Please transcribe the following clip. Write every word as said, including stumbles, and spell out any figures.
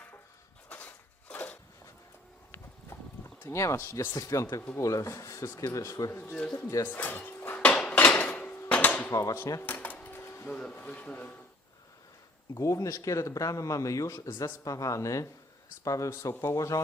Ty nie ma trzydzieści pięć w ogóle, wszystkie wyszły. czterdzieści. Szlifować, nie? Dobra, weźmy. Główny szkielet bramy mamy już zaspawany. Spawy są położone.